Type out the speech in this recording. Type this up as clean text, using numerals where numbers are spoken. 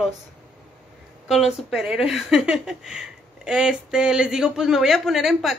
Con los superhéroes. Les digo, pues me voy a poner a empacar.